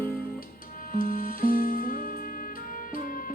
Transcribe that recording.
(no speech)